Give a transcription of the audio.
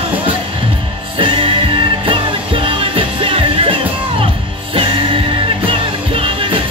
Santa Claus is coming to town. Come on! Santa Claus is coming to